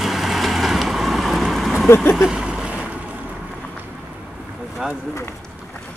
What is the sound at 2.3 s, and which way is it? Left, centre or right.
Boat, centre.